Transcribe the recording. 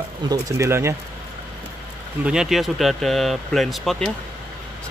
Untuk jendelanya. Tentunya dia sudah ada blind spot ya.